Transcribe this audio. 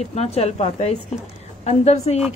इतना चल पाता है इसकी अंदर से ये।